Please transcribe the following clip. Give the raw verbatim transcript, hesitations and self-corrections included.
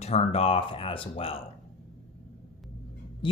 Turned off as well.